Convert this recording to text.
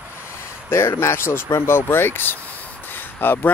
There to match those Brembo brakes.